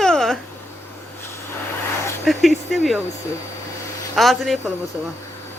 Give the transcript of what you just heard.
İstemiyor musun? Ağzını yapalım o zaman.